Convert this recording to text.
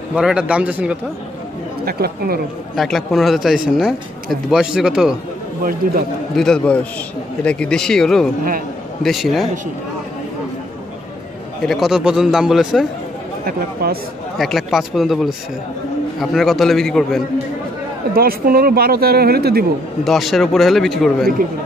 বড় ভাইটার দাম চাইছেন কত? 1,15,000। 1,15,000 চাইছেন না? বয়স হচ্ছে কত? বয়স দুই দাঁত। দুই দাঁত বয়স। এটা কি দেশি গরু? হ্যাঁ। দেশি না? দেশি। এটা কত পর্যন্ত দাম বলেছে? 1,05,000। 1,05,000 পর্যন্ত বলেছে। আপনারা কত হলে বিক্রি করবেন? 10, 15, 12, 13 হলে তো দিব। 10-এর উপরে হলে বিক্রি করবেন। বিক্রি করব।